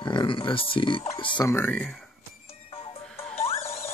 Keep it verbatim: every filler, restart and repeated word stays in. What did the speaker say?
And let's see, summary.